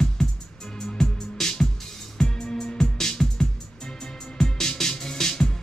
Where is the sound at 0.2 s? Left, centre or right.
Centre.